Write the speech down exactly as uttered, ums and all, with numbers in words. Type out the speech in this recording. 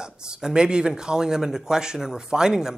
And maybe even calling them into question and refining them.